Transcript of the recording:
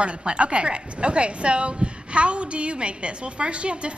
Of the plant. Okay. Correct. Okay, so how do you make this? Well, first you have to